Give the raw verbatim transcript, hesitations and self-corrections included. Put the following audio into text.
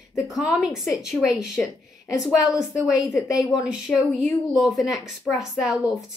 The karmic situation, as well as the way that they want to show you love and express their love.